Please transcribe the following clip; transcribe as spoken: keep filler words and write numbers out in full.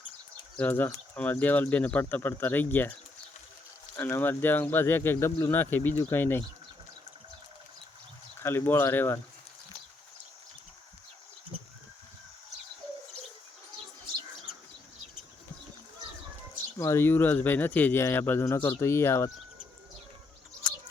જો જો અમારે દેવાલ બેને પડતા પડતા રહી ગયા અને અમારે દેવાંગ બસ એક એક ડબલું નાખે, બીજું કંઈ નહીં, ખાલી બોળા રહેવાનું. મારે યુવરાજભાઈ નથી હજી અહીંયા બાજુ, નકર તો એ આવત.